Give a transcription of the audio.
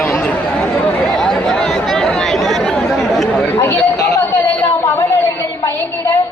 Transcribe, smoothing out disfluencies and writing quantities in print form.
அகிலத்து மக்கள் எல்லாம் அவனழகில் மயங்கிட.